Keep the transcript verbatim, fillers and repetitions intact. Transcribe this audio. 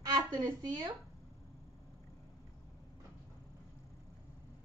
Athanasiou.